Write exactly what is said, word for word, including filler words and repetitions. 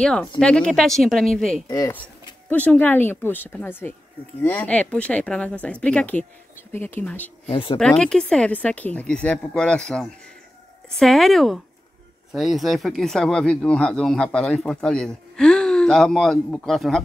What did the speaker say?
Ó, pega aqui pertinho pra mim ver. Essa. Puxa um galinho, puxa pra nós ver. Aqui, né? É, puxa aí pra nós mostrar. Explica aqui. Deixa eu pegar aqui mais. Essa pra que que serve isso aqui? Aqui serve pro coração. Sério? Isso aí, isso aí foi quem salvou a vida de um, de um rapaz lá em Fortaleza. Ah. Tava o coração já.